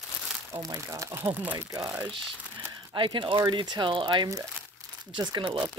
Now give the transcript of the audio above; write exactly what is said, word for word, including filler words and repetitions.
Oh my god. Oh my gosh. I can already tell I'm just gonna love